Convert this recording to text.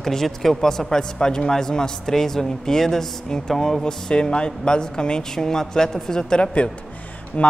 Acredito que eu possa participar de mais umas 3 Olimpíadas, então eu vou ser basicamente um atleta fisioterapeuta.